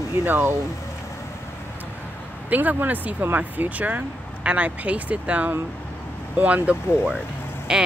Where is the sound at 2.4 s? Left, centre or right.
Right.